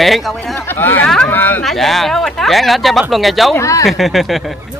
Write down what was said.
Miệng. Dạ, gán hết trái bắp luôn nghe chú.